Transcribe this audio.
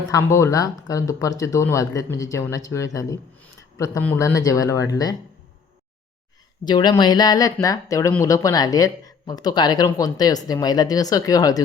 थांबवला कारण दुपारचे 2 वाजलेत, म्हणजे जेवणाची वेळ झाली. प्रथम मुलांना जेवायला वाढलं आहे. जेवढ्या महिला आल्यात ना तेवढे मुलं पण आले आहेत. मग तो कार्यक्रम कोणताही असू दे, महिला दिन असो किंवा हळदी.